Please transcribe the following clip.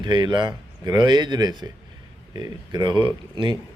થયેલા ગ્રહ એ જ રહેશે, એ ગ્રહોની.